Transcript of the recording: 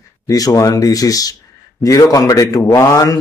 This one, this is 0 converted to 1.